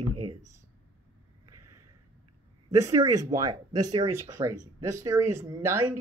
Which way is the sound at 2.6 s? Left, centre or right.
Centre.